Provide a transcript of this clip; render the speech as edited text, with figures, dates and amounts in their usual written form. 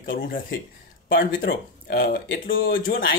કરવું નથી. પણ મિત્રો, એટલું જો ને.